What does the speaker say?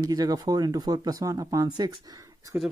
की जगह 4 into 4 plus 1 upon 6। इसको जब